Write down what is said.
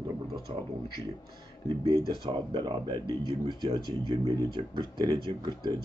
Burada saat 12-dir. İndi B-də saat bərabərdir. 20 üstə 20 eləyəcək 40 dərəcə, 40 dərəcə.